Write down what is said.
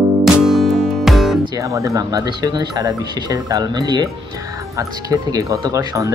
যে আমাদের বাংলাদেশেও কিন্তু সারা বিশ্বের সাথে তাল মিলিয়ে আজকে থেকে গতকাল সন্ধ্যা।